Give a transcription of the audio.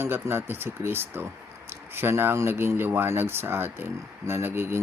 Tinanggap natin si Kristo, siya na ang naging liwanag sa atin na nagiging